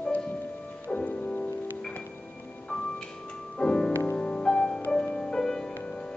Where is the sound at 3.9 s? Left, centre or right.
Left.